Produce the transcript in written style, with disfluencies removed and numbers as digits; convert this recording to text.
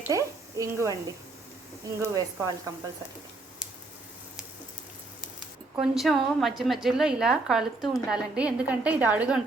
అయితే ఇంగు అండి, ఇంగు వేసుకోవాలి కంపల్సరీ. కొంచెం మధ్య మధ్యలో ఇలా కలుపుతూ ఉండాలండి, ఎందుకంటే ఇది అడుగు.